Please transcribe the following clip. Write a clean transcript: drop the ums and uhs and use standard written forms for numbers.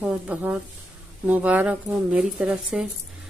बहुत बहुत मुबारक हो मेरी तरफ से।